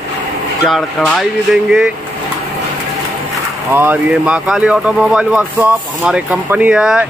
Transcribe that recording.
4 कढ़ाई भी देंगे। और ये माँ काली ऑटोमोबाइल वर्कशॉप हमारे कंपनी है।